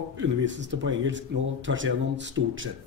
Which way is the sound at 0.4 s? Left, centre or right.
Right.